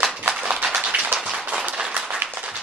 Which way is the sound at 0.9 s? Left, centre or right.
Right.